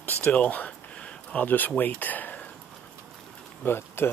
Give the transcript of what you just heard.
Still, I'll just wait. But